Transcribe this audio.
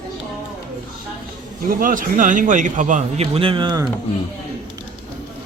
이거 봐, 장난 아닌 거야. 이게 봐봐. 이게 뭐냐면.